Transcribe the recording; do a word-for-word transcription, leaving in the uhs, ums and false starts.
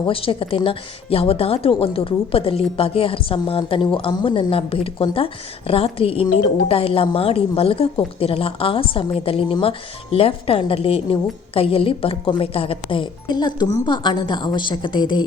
ಅವಶ್ಯಕತೆಯನ್ನು ಯಾವುದಾದ್ರೂ ಒಂದು ರೂಪದಲ್ಲಿ ಬಗೆಹರಿಸಮ್ಮ ಅಂತ ನೀವು ಅಮ್ಮನನ್ನು ಬೇಡ್ಕೊತ ರಾತ್ರಿ ಇನ್ನೇನು ಊಟ ಎಲ್ಲ ಮಾಡಿ ಮಲ್ಗಕ್ಕೆ ಹೋಗ್ತಿರಲ್ಲ, ಆ ಸಮಯದಲ್ಲಿ ನಿಮ್ಮ ಲೆಫ್ಟ್ ಹ್ಯಾಂಡಲ್ಲಿ ನೀವು ಕೈಯಲ್ಲಿ ಬರ್ಕೊಬೇಕಾಗತ್ತೆ. ಎಲ್ಲ ತುಂಬ ಹಣದ ಅವಶ್ಯಕತೆ ಇದೆ.